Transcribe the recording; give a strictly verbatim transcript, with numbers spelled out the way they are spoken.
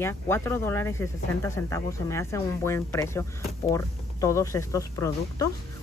cuatro dólares y sesenta centavos. Se me hace un buen precio por todos estos productos.